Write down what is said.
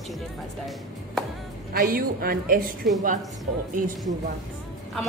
Change my style. Are you an extrovert or introvert? I'm